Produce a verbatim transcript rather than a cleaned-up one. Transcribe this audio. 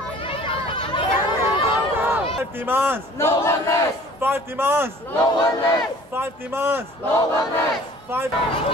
Five demands. No one less. Five demands. No one less. Five demands. No one less. Five.